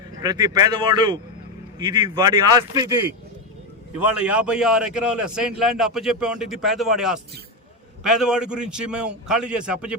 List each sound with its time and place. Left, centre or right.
0.2 s a man's voice: centre
4.0 s a man's voice: centre